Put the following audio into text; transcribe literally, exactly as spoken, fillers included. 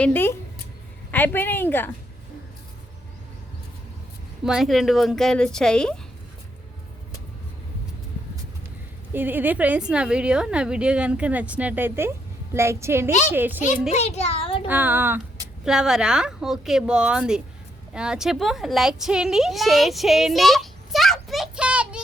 ఏంటి అయిపోయినాయి. ఇంకా మనకి రెండు వంకాయలు వచ్చాయి. ఇది ఇదే ఫ్రెండ్స్ నా వీడియో. నా వీడియో కనుక నచ్చినట్టయితే లైక్ చేయండి, షేర్ చేయండి. ఫ్లవరా? ఓకే, బాగుంది. చెప్పు, లైక్ చేయండి, షేర్ చేయండి.